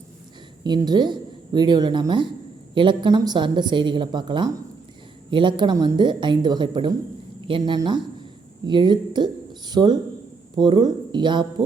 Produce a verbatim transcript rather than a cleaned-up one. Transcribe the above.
இன்று வீடியோவில் நம்ம இலக்கணம் சார்ந்த செய்திகளை பார்க்கலாம். இலக்கணம் வந்து ஐந்து வகைப்படும். என்னென்னா எழுத்து, சொல், பொருள், யாப்பு.